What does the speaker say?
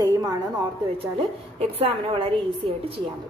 Same ആണ് എന്ന് ഓർത്ത് വെച്ചാൽ എക്സാമിന് വളരെ ഈസി ആയിട്ട് ചെയ്യാൻ പറ്റും.